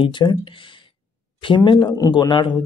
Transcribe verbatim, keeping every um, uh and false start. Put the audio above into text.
Joint. Female ଗୋନାଡ।